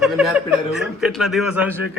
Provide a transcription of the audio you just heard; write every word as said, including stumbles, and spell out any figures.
હવે ન્યા જ પીડા રહેવું. કેટલા દિવસ આવશે?